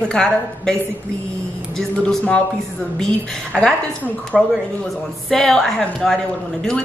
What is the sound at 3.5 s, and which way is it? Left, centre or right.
A woman's voice, centre.